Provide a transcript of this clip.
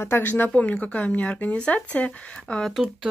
А также напомню, какая у меня организация. Тут